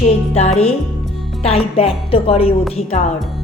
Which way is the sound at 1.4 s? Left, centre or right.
Left.